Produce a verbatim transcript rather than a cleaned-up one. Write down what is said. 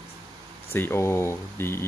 C O D.